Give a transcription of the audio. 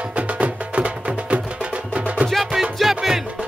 Jumping, jumping.